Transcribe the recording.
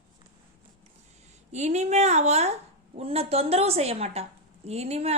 இனிமே அவ உன்னை தொந்தரவு செய்ய மாட்டான். இனிமே.